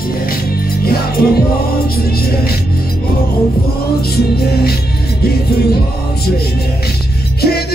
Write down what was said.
Ja połączę cię, bo on włączył mnie i wyłączy śmierć. Kiedy